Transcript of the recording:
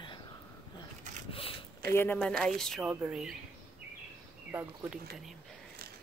Ayan naman ay strawberry. Bago ko din tanim.